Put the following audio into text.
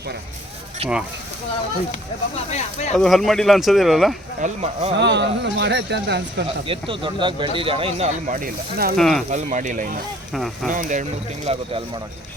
ಹಾಂ, ಅದು ಹಲ್ ಮಾಡಿಲ್ಲ ಅನ್ಸೋದಿಲ್ಲಲ್ಲ? ಅಲ್ಲಿ ಮಾಡೈತೆ ಅಂತ ಅನ್ಸ್ಕೊಂತ. ಎತ್ತು ದೊಡ್ಡದಾಗಿ ಬೆಳೆದಿದೆ ಅಣ್ಣ, ಇನ್ನೂ ಅಲ್ಲಿ ಮಾಡಿಲ್ಲ. ಅಲ್ಲಿ ಮಾಡಿಲ್ಲ ಇನ್ನು. ಇನ್ನೂ ಒಂದು 2-3 ತಿಂಗಳಾಗುತ್ತೆ ಅಲ್ಲಿ ಮಾಡೋಕೆ.